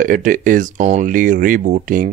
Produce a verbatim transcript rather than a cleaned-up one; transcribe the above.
It is only rebooting.